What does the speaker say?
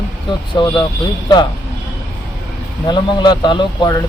ಜಯಂತ್ಯೋತ್ಸವದ ಪ್ರಯುಕ್ತ ನೆಲಮಂಗಲ ತಾಲೂಕು ಆಡಳಿತ.